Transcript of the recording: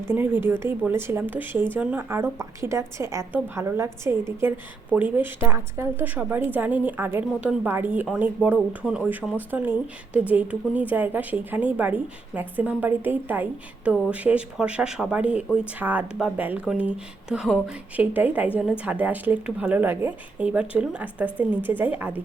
দিনের ভিডিওতেই বলেছিলাম। তো সেই জন্য আরও পাখি ডাকছে, এত ভালো লাগছে এদিকের পরিবেশটা। আজকাল তো সবারই জানেনই আগের মতন বাড়ি, অনেক বড় উঠোন ওই সমস্ত নেই, তো যেইটুকুনি জায়গা সেইখানেই বাড়ি, ম্যাক্সিমাম বাড়িতেই তাই। তো শেষ ভরসা সবারই ওই ছাদ বা ব্যালকনি, তো সেইটাই, তাই জন্য ছাদে আসলে একটু ভালো লাগে। এইবার চলুন আস্তে আস্তে নিচে যাই। আদি।